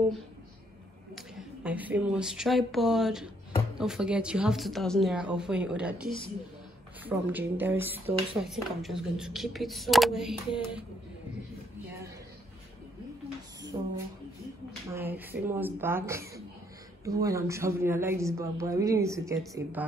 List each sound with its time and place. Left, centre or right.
1.1 s a woman's voice: centre
13.7 s a sound: centre
14.9 s a woman's voice: centre